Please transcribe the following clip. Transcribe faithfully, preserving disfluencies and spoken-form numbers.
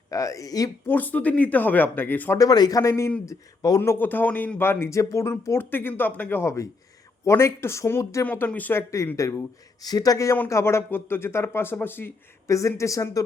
এই প্রস্তুতি নিতে হবে আপনাকে। শর্ট এবার এখানে নিন বা অন্য কোথাও নিন বা নিজে পড়ুন, পড়তে কিন্তু আপনাকে হবেই। অনেকটা সমুদ্রের মতন বিষয় একটা ইন্টারভিউ, সেটাকে যেমন কাভার আপ করতে হচ্ছে, তার পাশাপাশি প্রেজেন্টেশান তো।